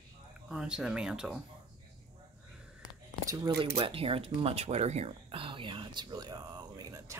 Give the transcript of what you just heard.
Onto the mantle. It's really wet here. It's much wetter here. Oh yeah, it's really, oh, let me get a towel.